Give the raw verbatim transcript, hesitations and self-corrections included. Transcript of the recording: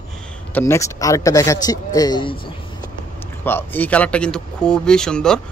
তো নেক্সট আরেকটা দেখাচ্ছি, এই যে ওয়াও, এই কালারটা কিন্তু খুবই সুন্দর।